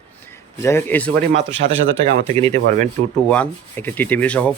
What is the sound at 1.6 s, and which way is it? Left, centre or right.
Speech, right.